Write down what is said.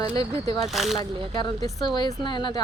लय भीती वाटायला लागली आहे, कारण ते सवयच नाही ना ते.